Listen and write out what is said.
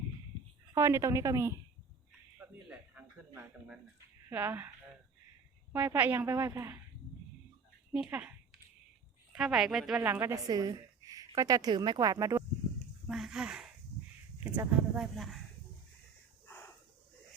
พ่อในตรงนี้ก็มี ก็นี่แหละทางขึ้นมาตรงนั้นนะ เหรอ ไหว้พระยังไปไหว้พระ นี่ค่ะ ถ้าไหววันหลังก็จะซื้อ ก็จะถือไม้กวาดมาด้วย มาค่ะเดี๋ยวจะพาไปไหว้พระ